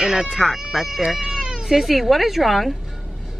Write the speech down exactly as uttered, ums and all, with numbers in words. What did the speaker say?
An attack back there. Sissy, what is wrong?